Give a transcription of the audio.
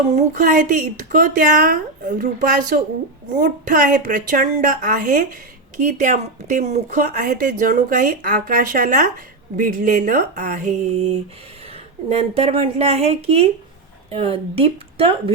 मुख आहे ते इतकं त्या रूपाचं मोठं आहे, प्रचंड आहे की ते मुख आहे ते जणू काही आकाशाला भिडलेलं आहे. नंतर म्हटलं आहे की दीप्त.